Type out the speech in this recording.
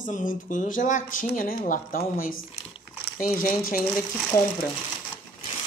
Usa muito, gelatinha, né? Latão, mas tem gente ainda que compra.